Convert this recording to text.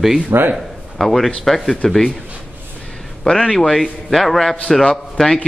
Be. Right. I would expect it to be. But anyway, that wraps it up. Thank you.